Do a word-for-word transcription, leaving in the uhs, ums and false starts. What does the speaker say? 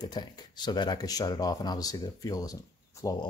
the tank so that I could shut it off, and obviously the fuel doesn't flow.